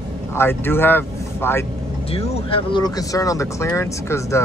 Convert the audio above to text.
I do have a little concern on the clearance because the